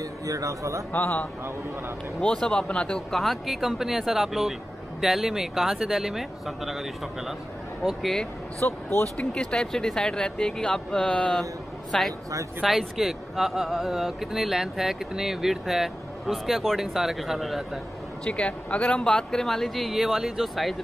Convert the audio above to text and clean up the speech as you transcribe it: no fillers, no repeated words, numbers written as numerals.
ये डांस वाला। हाँ हाँ, वो भी बनाते हैं। वो सब आप बनाते हो। कहाँ की कंपनी है सर आप लोग? दिल्ली में। कहाँ से दिल्ली में? Sant Nagar east of Kailash. Okay, so costing किस टाइप से डिसाइड रहती है कि आप साइज के कितनी लेंथ है, कितनी विड्थ है, उसके अकॉर्डिंग सारा के सारा रहता है। ठीक है, अगर हम बात करें मान लीजिए ये वाली जो साइज।